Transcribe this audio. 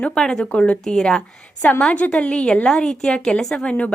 ಪಡೆದುಕೊಳ್ಳುತ್ತೀರಾ. ಸಮಾಜದಲ್ಲಿ ಎಲ್ಲ ರೀತಿಯ ಕೆಲಸವನ್ನು.